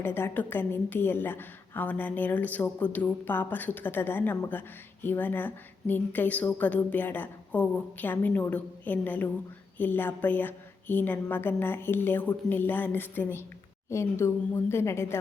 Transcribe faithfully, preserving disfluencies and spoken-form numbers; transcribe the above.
ಹೊಡೆದಾಟುಕ್ಕ ನಿಂತಿಯಲ್ಲ, ಅವನ ನೆರಳು ಸೋಕುದ್ರೂ ಪಾಪ ಸುತ್ಕತದ ನಮ್ಗ. ಇವನ ನಿನ್ ಕೈ ಸೋಕದು ಬ್ಯಾಡ, ಹೋಗು ಕ್ಯಾಮಿ ನೋಡು ಎನ್ನಲು, ಇಲ್ಲ ಅಪ್ಪಯ್ಯ, ಈ ನನ್ ಮಗನ್ನ ಇಲ್ಲೇ ಹುಟ್ನಿಲ್ಲ ಅನ್ನಿಸ್ತೀನಿ ಎಂದು ಮುಂದೆ ನಡೆದ.